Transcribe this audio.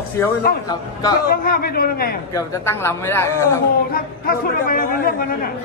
เสียวไป เอ้า ครับก็ ต้องห้ามไม่โดนยังไงอ่ะ เกือบจะตั้งลำไม่ได้ครับ โอ้โหถ้าสุดลงไปเป็นเรื่องกันนั่นน่ะ